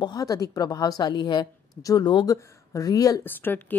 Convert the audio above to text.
बहुत अधिक प्रभावशाली है। जो लोग रियल एस्टेट के